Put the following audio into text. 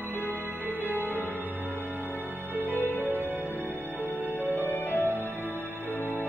(no speech)